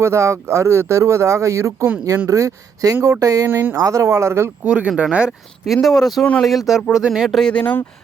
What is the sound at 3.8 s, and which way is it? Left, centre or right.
Speech, right.